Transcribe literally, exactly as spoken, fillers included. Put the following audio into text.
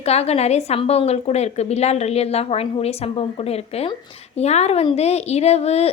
இதுக்காக நிறைய சம்பவங்கள் கூட இருக்குது. பிலால் ரலியல்லாஹு அன்ஹுடைய சம்பவம் கூட இருக்குது. யார் வந்து இரவு.